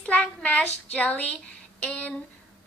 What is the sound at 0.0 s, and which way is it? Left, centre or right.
Speech, left.